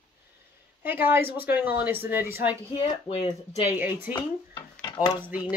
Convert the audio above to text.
Hey guys, what's going on? It's the Nerdy Tiger here with day 18 of the